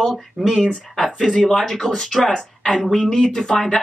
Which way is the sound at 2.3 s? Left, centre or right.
Left.